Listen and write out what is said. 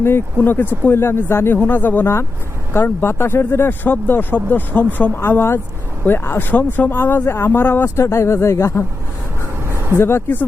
আমি কোনো কিছু কইলে আমি জানি শোনা যাব না, কারণ বাতাসের যেটা শব্দ শব্দ সমসম আওয়াজ, ওই সমসম আওয়াজে আমার আওয়াজটা ডাইবা জায়গা যে বা কিছু।